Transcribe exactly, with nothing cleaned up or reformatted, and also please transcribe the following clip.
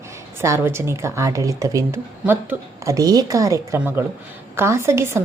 ಸಾರ್ವಜನಿಕ ಆಡಳಿತವೆಂದು ಮತ್ತು ಅದೇ ಕಾರ್ಯಕ್ರಮಗಳು ಖಾಸಗಿ.